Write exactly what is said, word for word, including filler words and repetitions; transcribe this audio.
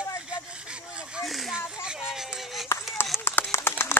Our judges for doing a great job. Have fun. See you next year.